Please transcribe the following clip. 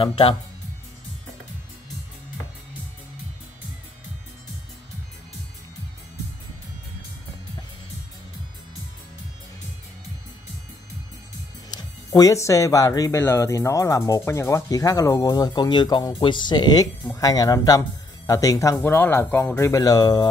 500. QSC và RBL thì nó là một cái nha các bác, chỉ khác cái logo thôi. Còn như con QCX 2500 là tiền thân của nó là con RBL.